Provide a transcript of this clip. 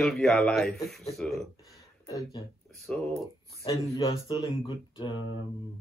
Be alive. So Okay. So And you are still in good.